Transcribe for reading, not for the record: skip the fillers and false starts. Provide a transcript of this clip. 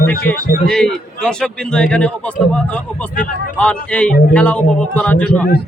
থেকে এই দর্শকবৃন্দ এখানে উপস্থিত হন এই খেলা উপভোগ করার জন্য।